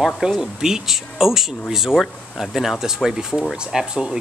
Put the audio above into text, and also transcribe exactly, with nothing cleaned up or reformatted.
Marco Beach Ocean Resort. I've been out this way before. It's absolutely